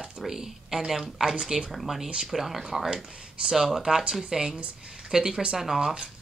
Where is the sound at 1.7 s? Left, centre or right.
Centre.